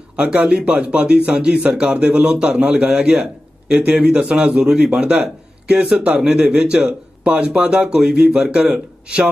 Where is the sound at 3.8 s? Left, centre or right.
Right.